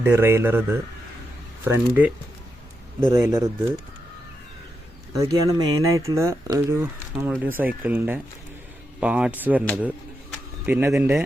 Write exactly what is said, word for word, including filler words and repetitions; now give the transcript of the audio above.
Derailleur ഇത്, front derailleur ഇത്. അതൊക്കെയാണ് മെയിനായിട്ടുള്ള ഒരു നമ്മളൊരു സൈക്കിളിന്റെ പാർട്സ് വരുന്നത്. പിന്നെ ഇതിന്റെ.